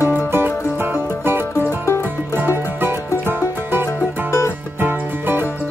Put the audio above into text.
(no speech)